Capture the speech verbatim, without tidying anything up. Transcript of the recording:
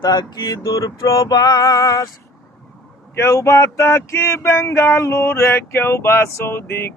তাকি দূর প্রবাস, কেউ বা তাকি বেঙ্গালুরে, কেউ বা সৌদি।